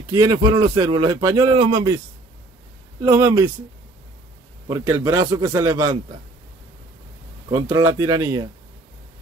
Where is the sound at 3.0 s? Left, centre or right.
Centre.